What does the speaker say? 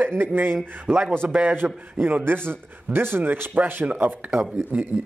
That nickname like was a badge of, you know, this is an expression of